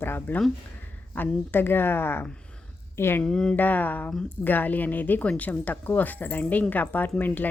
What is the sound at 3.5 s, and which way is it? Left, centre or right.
Speech, left.